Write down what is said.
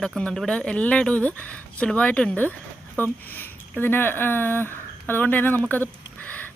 കിടക്കുന്നുണ്ട്. ഇവിടെ എല്ലായിടവും ഇത് സുലഭമായിട്ടുണ്ട്. അപ്പം ഇതിന് അതുകൊണ്ട് തന്നെ നമുക്കത്.